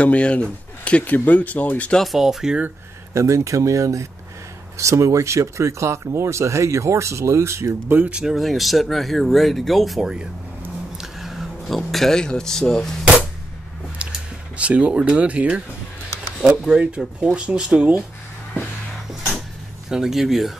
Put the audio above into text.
Come in and kick your boots and all your stuff off here, and then come in. Somebody wakes you up at 3 o'clock in the morning and says, hey, your horse is loose, your boots and everything is sitting right here ready to go for you. Okay, let's see what we're doing here. Upgrade to a porcelain stool. Kind of give you